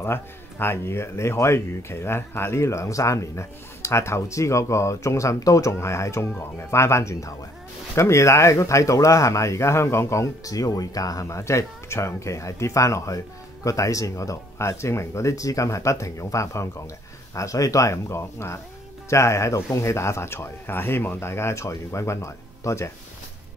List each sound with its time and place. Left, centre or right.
0.0 s speech: left